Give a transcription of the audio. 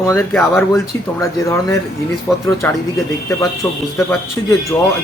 তোমাদেরকে আবার বলছি, তোমরা যে ধরনের জিনিসপত্র চারিদিকে দেখতে পাচ্ছ, বুঝতে পারছো যে।